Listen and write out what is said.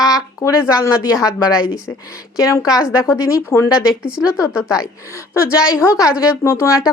করে জানলা দিয়ে হাত বাড়াই দিছে। কিরম কাজ দেখো দিনই, ফোনটা দেখতেছিল তো তো তাই। তো যাই হোক, আজকে নতুন একটা।